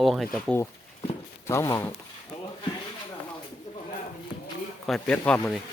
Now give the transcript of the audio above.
องค์ให้เจ้าปู สองหม่อง ก้อยเป็ดพร้อมมื้อนี้